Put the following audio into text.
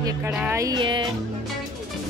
ये कढ़ाई है।